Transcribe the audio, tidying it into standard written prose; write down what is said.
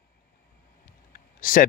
Set.